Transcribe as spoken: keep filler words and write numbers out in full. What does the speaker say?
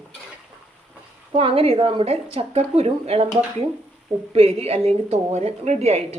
അപ്പോൾ അങ്ങനെ ഇത് നമ്മുടെ ചക്കക്കുരും എളമ്പക്കയും ഉപ്പേരി അല്ലെങ്കിൽ തോരൻ റെഡി ആയിട്ടുണ്ട്.